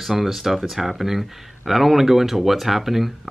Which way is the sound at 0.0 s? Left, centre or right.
Centre.